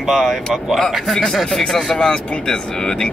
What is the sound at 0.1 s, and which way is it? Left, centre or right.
Speech, centre.